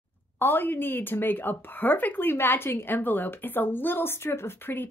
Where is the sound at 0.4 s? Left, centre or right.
Left.